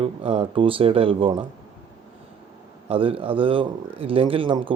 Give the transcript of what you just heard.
To side elbow ആണ്. അത് ഇല്ലെങ്കിൽ നമുക്ക്.